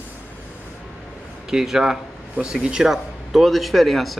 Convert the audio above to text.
Que já consegui tirar toda a diferença.